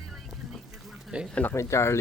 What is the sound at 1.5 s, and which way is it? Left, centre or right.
Speech, left.